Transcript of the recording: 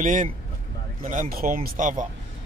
من عند خو مصطفى.